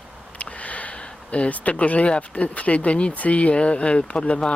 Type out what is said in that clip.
Z tego, że ja w tej donicy je podlewałam.